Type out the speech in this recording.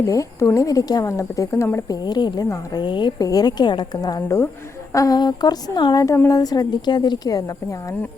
തുണി വിരിക്കാൻ വന്നപ്പോഴത്തേക്കും നമ്മുടെ പേരയിൽ നിറയെ പേരയ്ക്ക കിടക്കുന്ന കണ്ടു. കുറച്ച് നാളായിട്ട് നമ്മളത് ശ്രദ്ധിക്കാതിരിക്കുകയായിരുന്നു. അപ്പോൾ ഞാൻ